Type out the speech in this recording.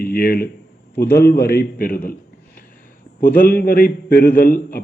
7. புதல்வரை பெறுதல். புதல்வரை பெறுதல்.